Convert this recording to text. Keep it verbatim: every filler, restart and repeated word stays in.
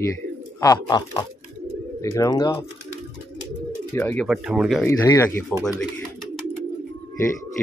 ये आ आ आ देख रहे होंगे आप, फिर आगे पट्टा मुड़ गया, इधर ही रखिए फोकस। देखिए ये।